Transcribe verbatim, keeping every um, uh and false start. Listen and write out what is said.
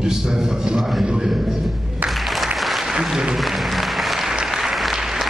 Justin Fatima est lauréate. Toutes les bonnes.